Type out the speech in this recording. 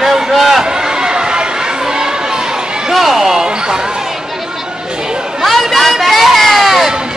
No! Molt bé, Pep!